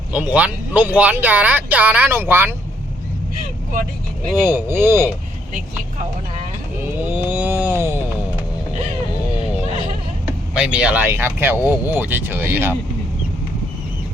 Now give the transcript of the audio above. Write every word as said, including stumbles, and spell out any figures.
นมขวัญนมขวัญอย่านะอย่านะนมขวัญ กลัวได้ยินไหม โอ้โห ในคลิปเขานะ โอ้ ไม่มีอะไรครับ แค่โอ้โหเฉยๆครับ